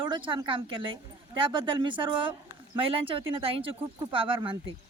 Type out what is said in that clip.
एवढं छान काम केलं आहे, त्याबद्दल मी सर्व महिलांच्या वतीनं ताईंचे खूप खूप आभार मानते.